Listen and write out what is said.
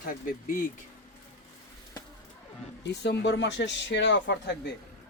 থাকবে big December মাসের সেরা অফার থাকবে।